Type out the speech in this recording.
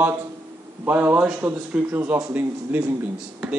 Biological descriptions of living beings.